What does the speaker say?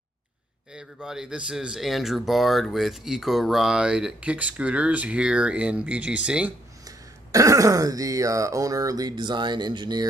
Hey everybody, this is Andrew Bard with EcoRide Kick Scooters here in BGC. The owner, lead design engineer.